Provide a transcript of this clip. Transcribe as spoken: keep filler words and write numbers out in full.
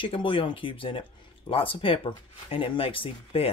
Chicken bouillon cubes in it, lots of pepper, and it makes the best.